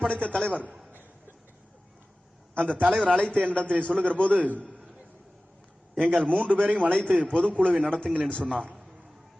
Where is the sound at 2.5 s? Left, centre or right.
Left.